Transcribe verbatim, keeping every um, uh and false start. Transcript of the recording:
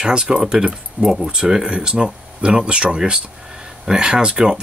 Has got a bit of wobble to it. It's not, they're not the strongest, and it has got